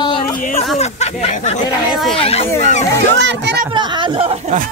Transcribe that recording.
¿Y eso? ¿Qué era eso? Sugar, ¿qué era probando?